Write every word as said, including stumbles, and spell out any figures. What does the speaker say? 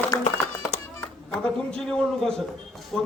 काका, तुमची निवडणूक असेल.